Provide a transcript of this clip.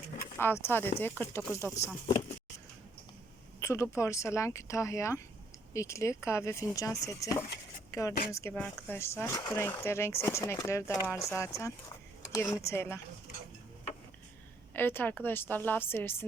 6 adeti 49,90. Tulu porselen Kütahya ikili kahve fincan seti. Gördüğünüz gibi arkadaşlar, bu renkte renk seçenekleri de var zaten. 20 TL. Evet arkadaşlar, Love serisi.